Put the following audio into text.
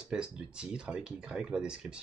Espèce de titre avec Y, la description.